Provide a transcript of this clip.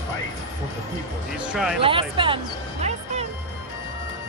Fight for the people. He's trying to fight. Last bend. Last bend.